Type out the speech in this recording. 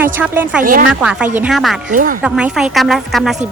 ชอบเล่นไฟเย็นมากกว่าไฟเย็น 5 บาท ดอกไม้ไฟกำละ10